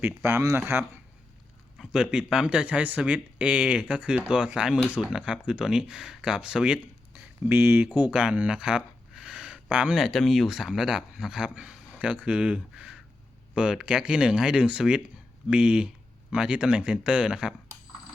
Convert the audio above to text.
ปิดปั๊มนะครับ เปิดปิดปั๊มจะใช้สวิตช์ A ก็คือตัวซ้ายมือสุดนะครับ คือตัวนี้กับสวิตช์ B คู่กันนะครับ ปั๊มเนี่ยจะมีอยู่ 3 ระดับนะครับ ก็คือเปิดแก๊กที่ 1 ให้ดึงสวิตช์ B มาที่ตำแหน่ง center นะครับ